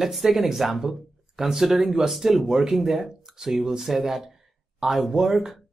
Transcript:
Let's take an example. Considering you are still working there, so you will say that I work.